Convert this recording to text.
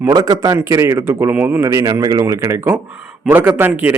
முடக்கத்தான் கீரை எடுத்துக்கொள்ளும் போதும் நிறைய நன்மைகள் உங்களுக்கு கிடைக்கும். முடக்கத்தான் கீரை.